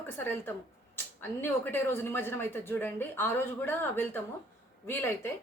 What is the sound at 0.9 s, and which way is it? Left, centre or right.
A woman's voice, centre.